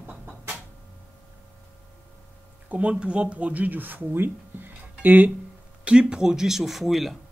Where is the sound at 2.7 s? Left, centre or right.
Right.